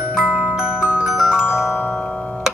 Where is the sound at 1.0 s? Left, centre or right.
Centre.